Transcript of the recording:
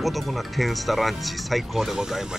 お得な天スタランチ最高でございま